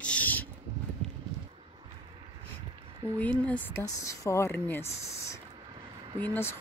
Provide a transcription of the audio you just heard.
Ruínas das Fórnias. Ruínas